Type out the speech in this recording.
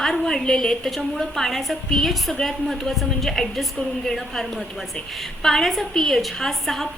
वाढलेले आहेत, त्याच्यामुळं पाण्याचा pH सगळ्यात महत्त्वाचं म्हणजे ॲडजस्ट करून घेणं फार महत्त्वाचं आहे. पाण्याचा pH हा 6.